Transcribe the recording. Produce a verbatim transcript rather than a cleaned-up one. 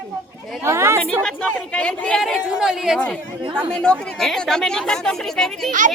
તમે નિકટ નોકરી કરી હતી? અત્યારે જૂનો લે છે. તમે નોકરી હે, તમે નિકટ નોકરી કરી હતી?